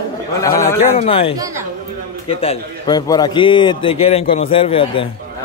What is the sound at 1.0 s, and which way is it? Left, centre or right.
A man's voice, centre.